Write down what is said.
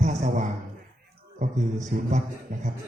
ท่าสว่าง ก็คือศูนย์วัดนะครับ